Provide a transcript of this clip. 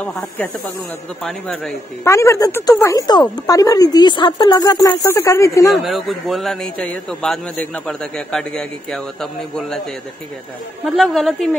अब हाथ कैसे पकड़ूंगा, तू तो पानी भर रही थी। पानी भर तो वही तो पानी भर रही थी, इस हाथ पर लग रहा था, मैं ऐसा से कर रही थी ना। मेरे को कुछ बोलना नहीं चाहिए तो बाद में देखना पड़ता क्या कट गया कि क्या हुआ, तब नहीं बोलना चाहिए था, ठीक है। मतलब गलती।